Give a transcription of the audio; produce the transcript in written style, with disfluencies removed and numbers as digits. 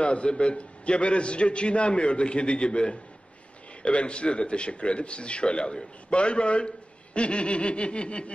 Münasebet. Geberesice çiğnenmiyor da kedi gibi. Efendim size de teşekkür edip sizi şöyle alıyoruz. Bay bay.